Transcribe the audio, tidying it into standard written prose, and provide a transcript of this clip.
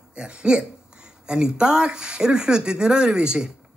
Eða hlé. En í dag eru hlutirnir öðruvísi.